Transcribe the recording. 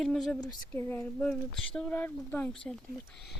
Öbür bisikletleri böyle dışta durar, buradan yükseltilir.